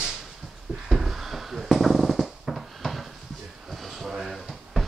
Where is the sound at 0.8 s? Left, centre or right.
Centre.